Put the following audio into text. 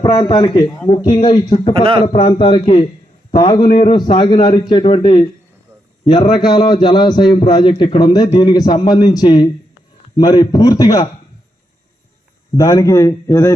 ప్రాంతానికి, ముఖ్యంగా ఈ చుట్టుపక్కల ప్రాంతానికి తాగునీరు సాగునీరు ఇచ్చేటువంటి ఎర్రకాలువ జలాశయం ప్రాజెక్ట్ ఇక్కడ ఉంది. దీనికి సంబంధించి మరి పూర్తిగా దానికి ఏదైతే